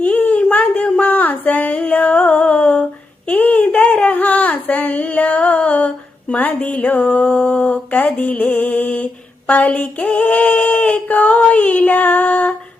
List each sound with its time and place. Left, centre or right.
0.0 s a sound: left
6.4 s speech: left
8.1 s music: left
9.5 s female singing: left